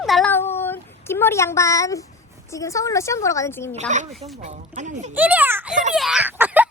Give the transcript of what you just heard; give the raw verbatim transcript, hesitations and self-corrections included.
날라온 긴머리 양반. 지금 서울로 시험 보러 가는 중입니다. 일이야! 일이야!